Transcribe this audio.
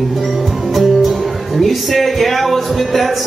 And you said, yeah, what's with that?